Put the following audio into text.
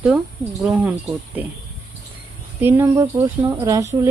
গ্রহণ করতে। 3 নম্বর প্রশ্ন, রাসূলের।